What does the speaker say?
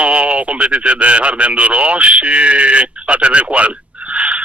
O competiție de hard enduro și ATV quad.